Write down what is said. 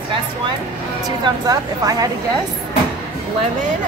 Best one, 2 thumbs up if I had to guess. Lemon.